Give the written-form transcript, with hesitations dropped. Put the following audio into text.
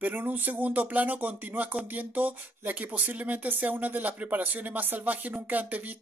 Pero en un segundo plano continúa escondiendo la que posiblemente sea una de las preparaciones más salvajes nunca antes vistas.